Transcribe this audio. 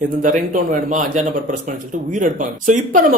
இந்த ring tone வேணுமா, 5ஆம் நம்பர் பிரஸ் பண்ணி சொல்லிட்டு உயிர் எடுப்பாங்க. ஸோ இப்போ நம்ம